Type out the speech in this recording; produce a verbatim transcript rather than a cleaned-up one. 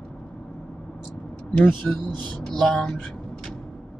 Nuisance Lounge.